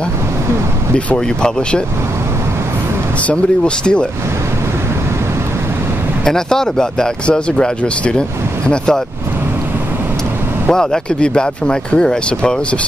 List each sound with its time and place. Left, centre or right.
0.9 s speech: centre
3.3 s speech: left
6.2 s speech: centre
10.7 s speech: centre